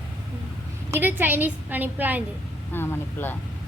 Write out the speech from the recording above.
ഇത് Chinese money plant. ആ, money plant.